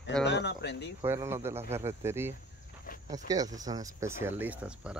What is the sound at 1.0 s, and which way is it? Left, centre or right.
Speech, centre.